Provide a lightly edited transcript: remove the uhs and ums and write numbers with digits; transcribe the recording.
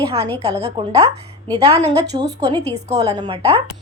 హాని కలగకుండా నిదానంగా చూసుకొని తీసుకోవాలన్నమాట.